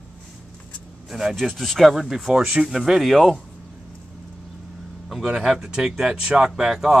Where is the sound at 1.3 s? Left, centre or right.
Centre.